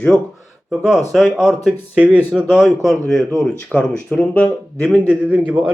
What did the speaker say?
Yok. Ve Galatasaray artık seviyesini daha yukarıya doğru çıkarmış durumda. Demin de dediğim gibi.